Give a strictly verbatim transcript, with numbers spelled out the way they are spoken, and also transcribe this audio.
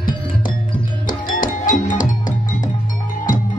(no speech)